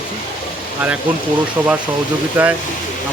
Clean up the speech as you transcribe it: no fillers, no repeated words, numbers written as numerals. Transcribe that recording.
আর এখন পৌরসভার সহযোগিতায়।